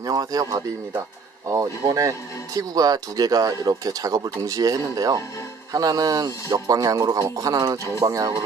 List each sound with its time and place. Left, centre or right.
0.0 s speech: right